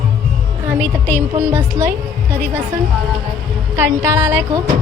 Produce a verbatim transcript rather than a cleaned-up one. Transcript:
आम्ही इथं टेम्पोन बसलोय कधीपासून, कंटाळा आलाय खूप.